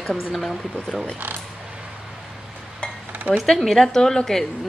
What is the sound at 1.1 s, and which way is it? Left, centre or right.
Speech, right.